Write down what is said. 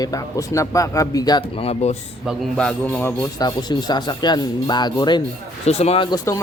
Tapos napakabigat, mga boss. Bagong-bago, mga boss. Tapos yung sasakyan, bago rin. So sa mga gustong